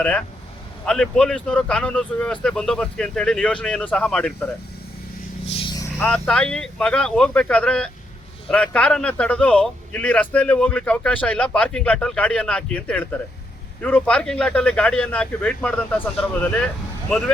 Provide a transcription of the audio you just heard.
ಅಲ್ಲಿ ಪೊಲೀಸ್ನವರು ಕಾನೂನು ಸುವ್ಯವಸ್ಥೆ ಬಂದೋಬಸ್ತ್ಗೆ ಅಂತೇಳಿ ನಿಯೋಜನೆಯನ್ನು ಸಹ ಮಾಡಿರ್ತಾರೆ. ಆ ತಾಯಿ ಮಗ ಹೋಗ್ಬೇಕಾದ್ರೆ ಕಾರನ್ನ ತಡೆದು, ಇಲ್ಲಿ ರಸ್ತೆಯಲ್ಲಿ ಹೋಗ್ಲಿಕ್ಕೆ ಅವಕಾಶ ಇಲ್ಲ, ಪಾರ್ಕಿಂಗ್ ಲಾಟ್ ಅಲ್ಲಿ ಗಾಡಿಯನ್ನ ಹಾಕಿ ಅಂತ ಹೇಳ್ತಾರೆ. ಇವರು ಪಾರ್ಕಿಂಗ್ ಲಾಟ್ ಅಲ್ಲಿ ಗಾಡಿಯನ್ನ ಹಾಕಿ ವೆಯ್ಟ್ ಮಾಡಿದಂತ ಸಂದರ್ಭದಲ್ಲಿ ಮದುವೆ.